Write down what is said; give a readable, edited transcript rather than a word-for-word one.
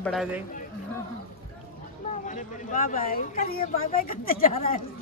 बढ़ा दे। Bye bye, कल ये बाय बाय करते जा रहा है।